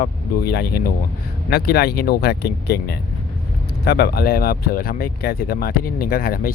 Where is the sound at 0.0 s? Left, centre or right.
Left.